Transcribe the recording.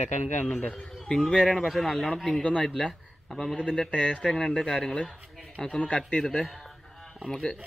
കാണുന്നുണ്ട്. പിങ്ക് പേരാണ്, പക്ഷേ നല്ലോണം പിങ്കൊന്നും ആയിട്ടില്ല. അപ്പോൾ നമുക്കിതിന്റെ ടേസ്റ്റ് എങ്ങനെയുണ്ട് കാര്യങ്ങൾ നമുക്കൊന്ന് കട്ട് ചെയ്തിട്ട് നമുക്ക്.